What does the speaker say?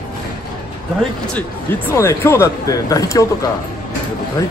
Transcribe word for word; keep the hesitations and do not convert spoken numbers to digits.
大吉。いつもね、今日だって大凶とか、やっぱ大